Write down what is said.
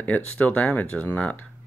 It still damages and that.